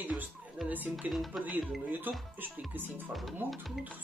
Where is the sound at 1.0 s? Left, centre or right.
Centre.